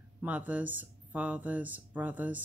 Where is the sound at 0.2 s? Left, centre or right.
Centre.